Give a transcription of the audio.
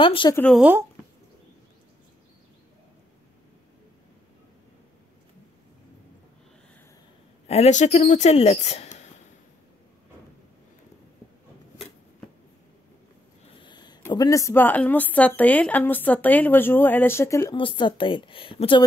شكله على شكل مثلث. وبالنسبة للمستطيل، المستطيل وجهه على شكل مستطيل.